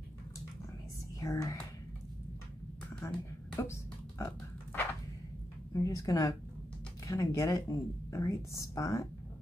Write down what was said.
Let me see here. On, oops, up. I'm just gonna kind of get it in the right spot.